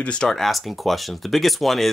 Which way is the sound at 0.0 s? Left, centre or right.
Left.